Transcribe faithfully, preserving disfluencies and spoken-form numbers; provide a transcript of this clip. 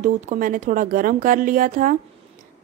दूध को मैंने थोड़ा गर्म कर लिया था।